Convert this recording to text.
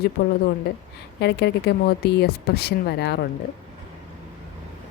ഉള്ളത് കൊണ്ട് ഇടയ്ക്കിടയ്ക്കൊക്കെ മുഖത്ത് ഈ എക്സ്പ്രഷൻ വരാറുണ്ട്.